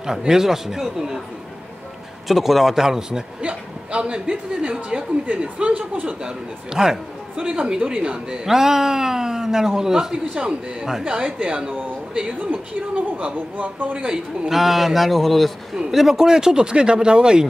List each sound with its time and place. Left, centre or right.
0.0 s speech: centre
2.2 s speech: centre; by 6.0 s right
6.0 s speech: centre
7.4 s speech: right
14.5 s speech: centre